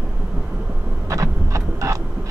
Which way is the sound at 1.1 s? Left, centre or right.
Right.